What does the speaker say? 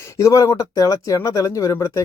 ഇതുപോലെ അങ്ങോട്ട് തിളച്ച് എണ്ണ തെളിഞ്ഞ് വരുമ്പോഴത്തേക്ക്.